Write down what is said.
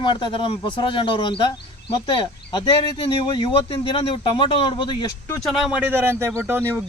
ಮಾಡ್ತಾ ಇದ್ದಾರೆ ನಮ್ಮ ಬಸವರಾಜಣ್ಣವರು ಅಂತ. ಮತ್ತೆ ಅದೇ ರೀತಿ ನೀವು ಇವತ್ತಿನ ದಿನ ನೀವು ಟೊಮೊಟೊ ನೋಡ್ಬೋದು, ಎಷ್ಟು ಚೆನ್ನಾಗಿ ಮಾಡಿದ್ದಾರೆ ಅಂತ ಹೇಳ್ಬಿಟ್ಟು ನೀವು.